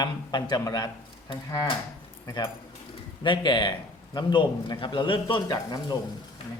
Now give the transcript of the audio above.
ำปัญจมรัตทั้ง5นะครับ ได้แก่น้ำนมนะครับ เราเริ่มต้นจากน้ำนมนะ